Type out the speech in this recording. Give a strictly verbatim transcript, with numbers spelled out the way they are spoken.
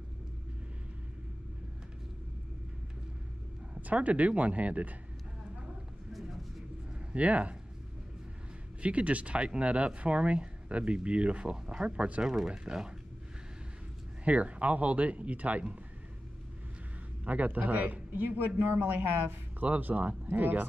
It's hard to do one-handed. Yeah. If you could just tighten that up for me, that'd be beautiful. The hard part's over with, though. Here, I'll hold it. You tighten. I got the hub. Okay, You would normally have gloves on. There you go.